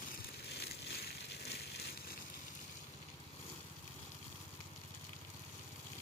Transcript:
(no speech)